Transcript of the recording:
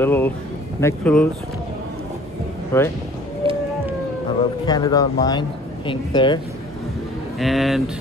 Little neck pillows, right? I love Canada on mine, pink there. And